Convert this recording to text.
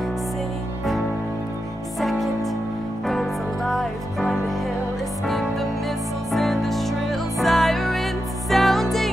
Sink. Second goes alive, climb the hill, escape the missiles and the shrill sirens sounding.